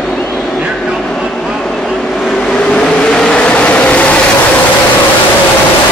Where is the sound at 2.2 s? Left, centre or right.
Centre.